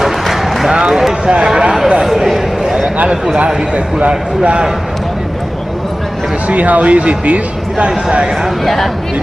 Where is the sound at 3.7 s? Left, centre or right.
Right.